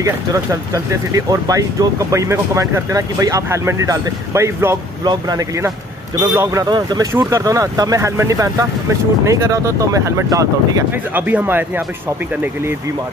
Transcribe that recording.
ठीक है, चलो चलते हैं सिटी। और भाई जो भाई मेरे को कमेंट करते हैं ना कि भाई आप हेलमेट नहीं डालते, भाई व्लॉग बनाने के लिए ना, जब मैं व्लॉग बनाता हूँ, जब मैं शूट करता हूँ ना, तब मैं हेलमेट नहीं पहनता, मैं शूट नहीं कर रहा होता तो मैं हेलमेट डालता हूँ, ठीक है। अभी हम आए थे यहाँ पे शॉपिंग करने के लिए we mart.